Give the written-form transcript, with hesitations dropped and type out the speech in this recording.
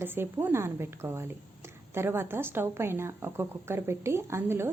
సేపు నానబెట్టుకోవాలి. తర్వాత స్టవ్ పైన ఒక కుక్కర్ పెట్టి అందులో